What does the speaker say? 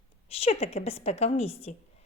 Що таке безпека в місті?